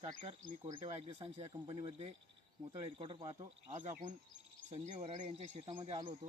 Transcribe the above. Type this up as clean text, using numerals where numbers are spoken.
काटकर, मी Corteva ॲग्रिसायन्स या कंपनीमध्ये Motala headquarter पाहतो. आज आपण संजय वराडे यांच्या शेतामध्ये आलो होतो.